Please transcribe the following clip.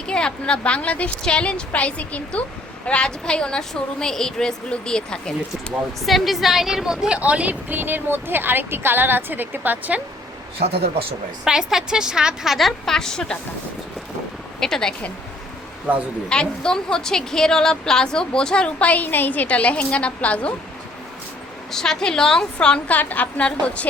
আপনারা বাংলাদেশ চ্যালেঞ্জ প্রাইসে কিন্তু রাজভাই ওনার শোরুমে এই ড্রেসগুলো দিয়ে থাকেন। সেম ডিজাইনের মধ্যে অলিভ গ্রিনের মধ্যে আরেকটি কালার আছে, দেখতে পাচ্ছেন। 7500 প্রাইস। প্রাইস থাকছে 7500 টাকা। এটা দেখেন, প্লাজো দিয়ে, হ্যাঁ? একদম হচ্ছে ঘেরওয়ালা প্লাজো, বোঝার উপায়ই নাই যে এটা লেহেঙ্গা না প্লাজো। সাথে লং ফ্রন্ট কাট আপনার হচ্ছে।